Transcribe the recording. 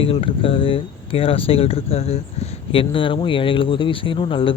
இருக்காது, பேராசைகள் இருக்காது. எந்நேரமும் ஏழைகளுக்கு உதவி செய்யணும், நல்லது.